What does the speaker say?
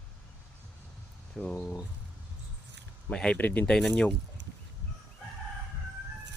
So may hybrid din tayo ng niyog.